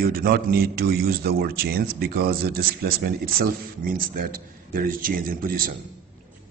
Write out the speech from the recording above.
You do not need to use the word change because displacement itself means that there is change in position.